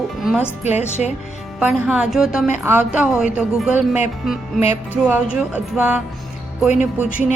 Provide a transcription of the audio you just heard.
મસ્ત પ્લેસ છે. પણ હા, જો તમે આવતા હોય તો Google map through આવજો અથવા કોઈને પૂછીને.